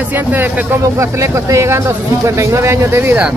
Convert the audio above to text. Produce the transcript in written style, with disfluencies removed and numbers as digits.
Se siente que como Castleco esté llegando a sus 59 años de vida?